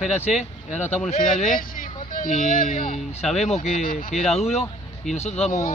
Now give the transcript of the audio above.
Federal C, ahora estamos en el Federal B y sabemos que era duro y nosotros estamos.